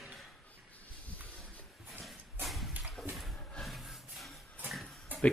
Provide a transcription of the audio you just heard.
Big